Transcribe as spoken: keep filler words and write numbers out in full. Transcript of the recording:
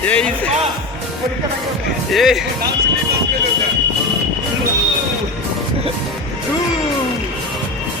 এই এই।